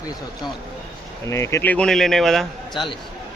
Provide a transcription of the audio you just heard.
અને કેટલી ગુણી લઈને આવ્યા હતા? 40.